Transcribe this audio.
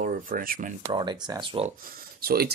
Refreshment products as well. So it's